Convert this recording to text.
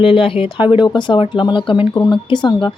आहेत. हा व्हिडिओ कसा वाटला मला कमेंट करून नक्की सांगा.